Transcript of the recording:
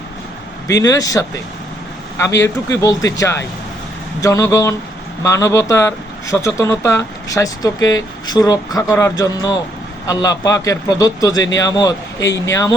বিনয়ের সাথে আমি এটুকুই বলতে চাই, জনগণ মানবতার সচেতনতা, স্বাস্থ্যকে সুরক্ষা করার জন্য আল্লাহ পাকের প্রদত্ত যে নিয়ামত, এই নিয়ামত।